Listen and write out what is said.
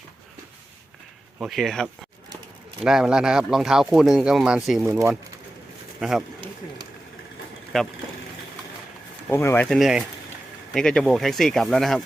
โอเคครับ ได้มาแล้วนะครับ รองเท้าคู่หนึ่งก็ประมาณ40,000วอนนะครับ ครับ โอ้ไม่ไหวจะเหนื่อย นี่ก็จะโบกแท็กซี่กลับแล้วนะครับ